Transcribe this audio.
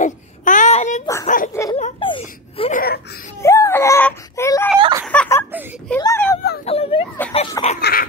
אני פחדתי.